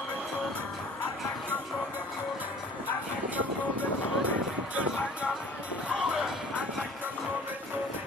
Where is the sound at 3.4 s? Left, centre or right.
Right.